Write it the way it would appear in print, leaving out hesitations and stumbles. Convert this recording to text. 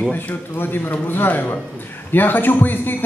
Насчет Владимира Бузаева. Я хочу пояснить.